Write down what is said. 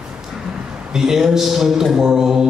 The air split the world.